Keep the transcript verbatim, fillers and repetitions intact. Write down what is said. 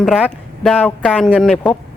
รัก ดาวการเงินในภพ